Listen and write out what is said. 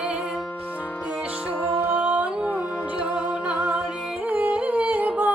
এসো অঞ্জনারে।